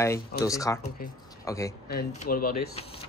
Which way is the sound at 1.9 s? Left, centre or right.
Left.